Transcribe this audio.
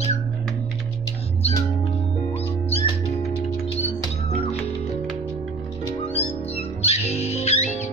(no speech)